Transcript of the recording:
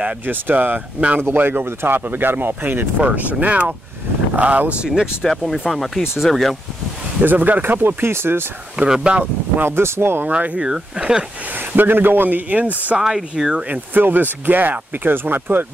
Just mounted the leg over the top of it, got them all painted first. So now, let's see, next step, let me find my pieces. There we go. Is I've got a couple of pieces that are about, well, this long right here. They're going to go on the inside here and fill this gap, because when I put